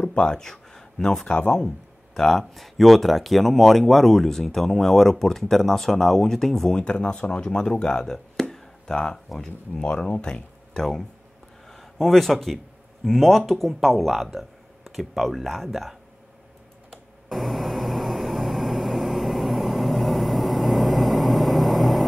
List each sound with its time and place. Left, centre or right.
0.0 s speech: centre
1.3 s speech: left
2.1 s speech: centre
6.8 s speech: centre
16.9 s a sound: centre